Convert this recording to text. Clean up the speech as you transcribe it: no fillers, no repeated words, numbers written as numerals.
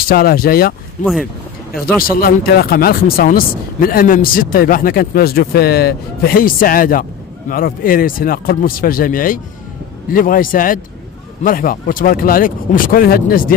الشتا راه جاية. المهم غدا ان شاء الله الانطلاقة مع 5:30 من امام مسجد طيبة. حنا كنتواجدوا في حي السعادة معروف بإيريس هنا قرب المستشفى الجامعي. اللي بغى يساعد مرحبا وتبارك الله عليك، ومشكورين هاد الناس ديال.